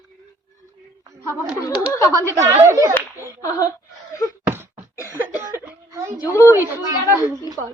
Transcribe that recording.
জুই, তুই আর আমি কি কর?